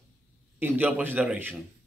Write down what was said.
in the opposite direction.